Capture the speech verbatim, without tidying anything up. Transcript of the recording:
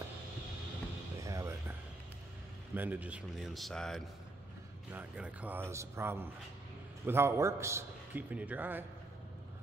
They have it mended just from the inside. Not gonna cause a problem with how it works, keeping you dry.